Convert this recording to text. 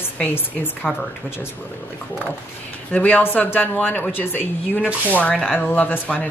Face is covered, which is really, really cool. Then we also have done one, which is a unicorn. I love this one. It